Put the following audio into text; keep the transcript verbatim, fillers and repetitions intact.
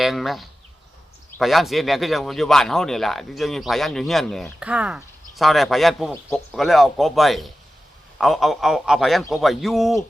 งไหม พยานสีแดงก็ยังอยู่บ้านเฮานี่แหละที่จะมีพยานอยู่เฮียนนี่ ค่ะ เศร้าได้พยานปุ๊บกก็เลยเอากบไว้ เอาเอาเอาเอาพยานกบไว้อยู่